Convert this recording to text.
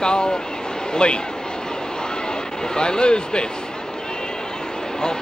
Goal lead. If they lose this,